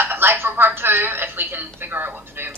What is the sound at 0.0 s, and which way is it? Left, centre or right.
Speech, right.